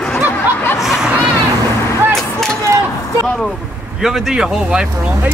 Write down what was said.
You ever do your whole life wrong?